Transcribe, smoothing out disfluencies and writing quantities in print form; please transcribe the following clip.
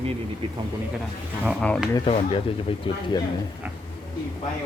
นี่ดีๆปิดทองตรงนี้ก็ได้ เอานี้ก่อนเดี๋ยวจะไปจุดเทียนนี่ ที่ไป